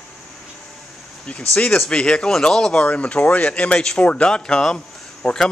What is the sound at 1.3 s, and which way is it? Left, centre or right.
Speech, left.